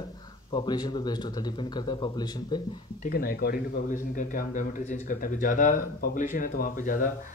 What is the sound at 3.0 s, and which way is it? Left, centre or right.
Speech, left.